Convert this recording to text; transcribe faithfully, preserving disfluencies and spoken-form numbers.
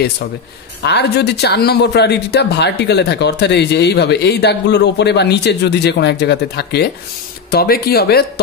S হবে। আর যদি চার নম্বর প্রায়োরিটিটা ভার্টিক্যালে থাকে, অর্থাৎ এই যে এইভাবে এই দাগগুলোর ওপরে বা নিচে যদি যে কোনো এক জায়গাতে থাকে, তবে কি হবে?